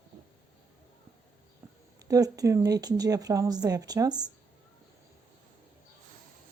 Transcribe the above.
4 düğümle ikinci yaprağımızı da yapacağız.